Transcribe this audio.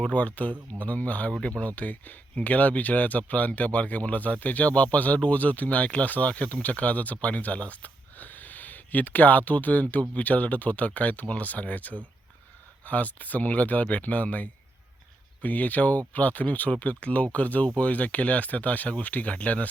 वाटतं म्हणून मी हा व्हिडिओ बनवतोय. गेला बिचाऱ्याचा प्राण त्या बारक्या मुलाचा. त्याच्या बापाचा डोस जर तुम्ही ऐकला असता, अक्षरशः तुमच्या काळजाचं पाणी झालं असतं. इतक्या आतुरतेने तो बिचारा रडत होता, काय तुम्हाला सांगायचं. आज त्याचा मुलगा त्याला भेटणार नाही. पण याच्यावर प्राथमिक स्वरूपात लवकर जर उपाययोजना केल्या असत्या तर अशा गोष्टी घडल्या नसत्या.